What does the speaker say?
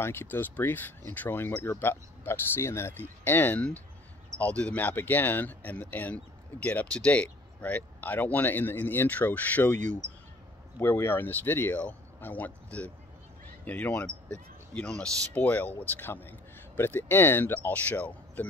And keep those brief, introing what you're about to see, and then at the end, I'll do the map again and get up to date, right? I don't want to, in the intro, show you where we are in this video. I want the, you know, you don't want to spoil what's coming. But at the end, I'll show the